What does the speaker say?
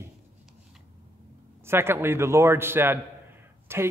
Secondly, the Lord said, take